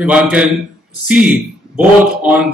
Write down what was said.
One can see both on